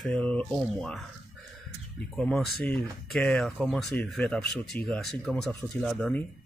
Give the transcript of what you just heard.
Fè l on mwa. Li kòmanse, kè a kòmanse vèt ap soti, rasin kòmanse ap soti ladan li.